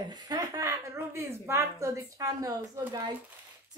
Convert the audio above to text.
Ruby is back to the channel. So guys,